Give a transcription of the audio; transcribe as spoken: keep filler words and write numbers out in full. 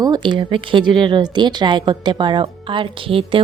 এইভাবে খেজুরের রস দিয়ে ট্রাই করতে পারো, আর খেতেও।